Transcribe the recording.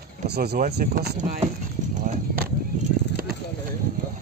Was soll so eins hier kosten? 3. 3.